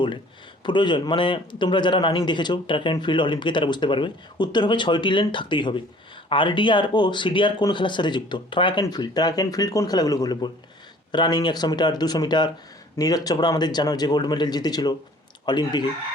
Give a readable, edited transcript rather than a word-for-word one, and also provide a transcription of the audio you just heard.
বলে প্রয়োজন, মানে তোমরা যারা রানিং দেখেছো track and field অলিম্পিকে তারা বুঝতে পারবে। উত্তর হবে 6টি লেন থাকতেই হবে। আরডিআর ও সিডিআর কোন খেলার সাথে যুক্ত? Track and field. Track and field কোন খেলাগুলো বলে বল? Running 100 metre, 200 metre. Neeraj Chopra আমাদের জানো যে গোল্ড মেডেল জিতেছিল অলিম্পিকে।